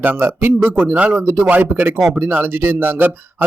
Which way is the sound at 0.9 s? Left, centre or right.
Right.